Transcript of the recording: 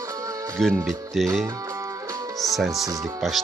Gün bitti, sensizlik başladı.